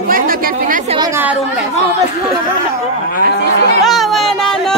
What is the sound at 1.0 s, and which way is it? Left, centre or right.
Speech, centre.